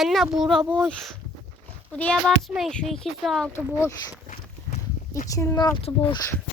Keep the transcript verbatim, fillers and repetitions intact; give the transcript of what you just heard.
Anne bura boş. Buraya basmayın, şu ikisi altı boş. İkisinin altı boş.